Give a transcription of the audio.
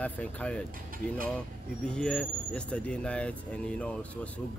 Life and courage. You know, we be here yesterday night, and you know, it was so.